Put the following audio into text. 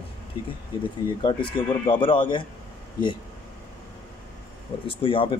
ठीक है। ये देखें, ये कट इसके ऊपर बराबर आ गया ये, और इसको यहाँ पे।